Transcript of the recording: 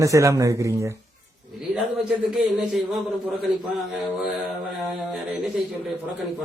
என்ன செய்யலாம்னு இருக்கிறீங்க? வெளியிடாத பட்சத்துக்கு என்ன செய்வோம்? அப்புறம் புறக்கணிப்பான். வேற என்ன செய்ய சொல்றேன்? புறக்கணிப்பான்.